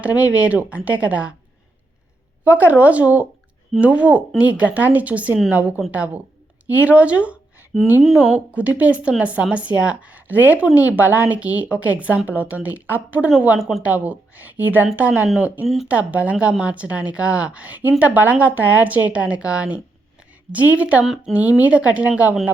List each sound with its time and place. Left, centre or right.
0.0 s a woman's voice: centre
2.4 s a woman's voice: right
7.7 s speech: centre
8.5 s a woman's voice: centre
13.6 s speech: centre
13.8 s a woman's voice: centre
15.6 s speech: centre
15.9 s a woman's voice: centre
21.0 s speech: centre
21.6 s a woman's voice: centre